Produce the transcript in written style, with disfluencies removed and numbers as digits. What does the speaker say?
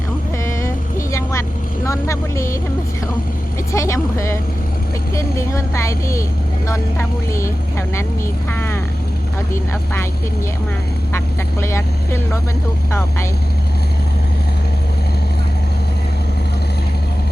อำเภอที่จังหวัดนนทบุรีท่านผู้ชมไม่ใช่อำเภอ ไปขึ้นดินขึ้นทรายที่นนทบุรี แถวนั้นมีท่าเอาดินเอาทรายขึ้นเยอะมาก ตักจากเรือขึ้นรถบรรทุกต่อไป